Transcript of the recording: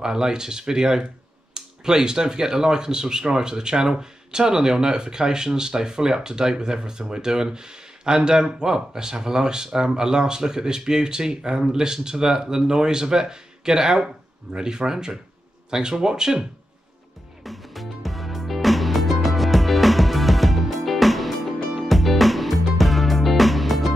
Our latest video. Please don't forget to like and subscribe to the channel. Turn on the old notifications, stay fully up to date with everything we're doing. And well, let's have a last look at this beauty and listen to the noise of it. Get it out, ready for Andrew. Thanks for watching.